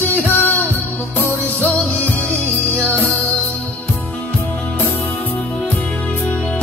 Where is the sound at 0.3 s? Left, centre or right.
Left.